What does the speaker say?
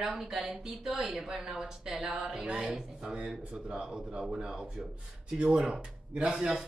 Brownie calentito y le ponen una bochita de helado arriba. También, y sí. También es otra buena opción. Así que bueno, gracias.